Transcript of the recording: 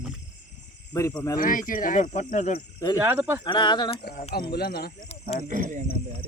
ಬರೀಪ ಮೇಲೆ. ಯಾವ್ದಪ್ಪ? ಅಣ್ಣ, ಆದಣ್ಣ. ಅಂಬುಲಂದಣ್ಣ.